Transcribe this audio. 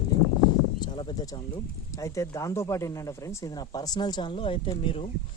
చాలా పెద్ద ఛానల్. అయితే దాంతోపాటు ఏంటంటే ఫ్రెండ్స్, ఇది నా పర్సనల్ ఛానల్. అయితే మీరు